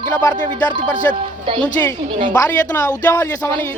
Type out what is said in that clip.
అఖిల భారతీయ విద్యార్థి పరిషత్ నుంచి భారీ ఎత్తున ఉద్యమాలు చేస్తామని.